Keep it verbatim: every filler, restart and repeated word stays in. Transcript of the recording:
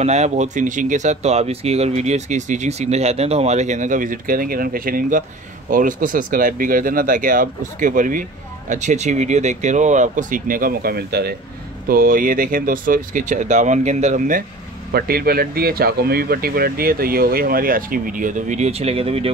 बनाया बहुत फिनिशिंग के साथ। तो आप इसकी अगर वीडियो इसकी स्टिचिंग सीखना चाहते हैं तो हमारे चैनल का विजिट करें किरण फैशन इन का, और उसको सब्सक्राइब भी कर देना ताकि आप उसके ऊपर भी अच्छी अच्छी वीडियो देखते रहो और आपको सीखने का मौका मिलता रहे। तो ये देखें दोस्तों, इसके दामन के अंदर हमने पट्टी पलट दी है, चाकों में भी पट्टी पलट दी है। तो ये हो गई हमारी आज की वीडियो। तो वीडियो अच्छी लगे तो वीडियो।